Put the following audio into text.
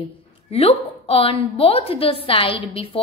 Look on both the side before.